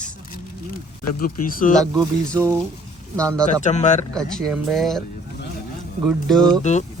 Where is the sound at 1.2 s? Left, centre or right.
Left.